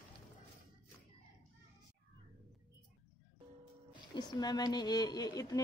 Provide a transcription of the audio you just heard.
इसमें मैंने ये इतने।